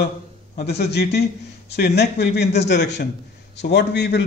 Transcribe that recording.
This is GT, so your neck will be in this direction. So what we will